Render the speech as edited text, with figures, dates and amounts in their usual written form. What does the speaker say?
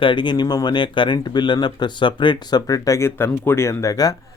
ಕಾರ್ಡಿಗೆ ನಿಮ್ಮ ಮನೆಯ ಕರೆಂಟ್ ಬಿಲ್ಲನ್ನು ಸಪ್ರೇಟ್ ಸಪ್ರೇಟಾಗಿ ತಂದುಕೊಡಿ ಅಂದಾಗ.